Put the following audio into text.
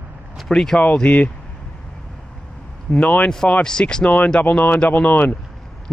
It's pretty cold here. 9569 9999.